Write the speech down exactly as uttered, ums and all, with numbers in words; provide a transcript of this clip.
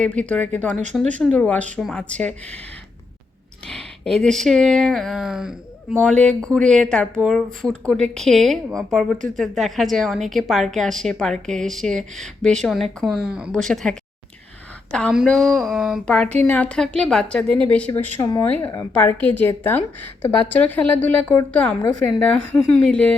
ভিতরে কিন্তু অনেক সুন্দর সুন্দর ওয়াশরুম আছে। এদেশে মলে ঘুরে তারপর ফুড কোর্টে খেয়ে পরবর্তীতে দেখা যায় অনেকে পার্কে আসে, পার্কে এসে বেশ অনেকক্ষণ বসে থাকে। তা আমরাও পার্টি না থাকলে বাচ্চাদের নিয়ে বেশিরভাগ সময় পার্কে যেতাম। তো বাচ্চারা খেলাধুলা করতো, আমরাও ফ্রেন্ডরা মিলে।